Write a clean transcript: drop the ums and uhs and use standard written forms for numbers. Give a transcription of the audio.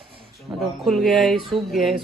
मतलब खुल गया है, सूख गया है।